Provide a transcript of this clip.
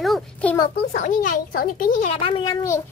Luôn. Thì một cuốn sổ như vậy, sổ nhật ký như vậy là 35 ngàn.